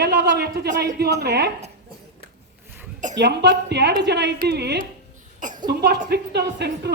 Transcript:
ಆದವ್ರು ಎಷ್ಟು ಜನ ಇದ್ದೀವಿ ಅಂದ್ರೆ 82 ಜನ ಇದ್ದೀವಿ. ತುಂಬಾ ಸ್ಟ್ರಿಕ್ಟ್ ಸೆಂಟರ್.